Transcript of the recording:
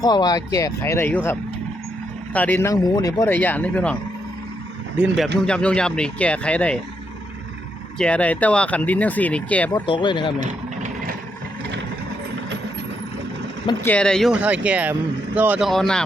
เพราะว่าแก้ไขได้อยู่ครับ ถ้าดินหนังหมูนี่บ่ได้ย่านนี่พี่น้อง ดินแบบยุ่มยับยุ่มยับนี่แก้ไขได้ แก้ได้ แต่ว่าคันดินจังซี่นี่แก้บ่ตกเลยนะครับนี่ มันแก้ได้อยู่ ถ้าแก้ แต่ว่าต้องเอาน้ำ